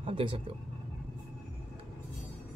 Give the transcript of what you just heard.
आप देख सकते हो।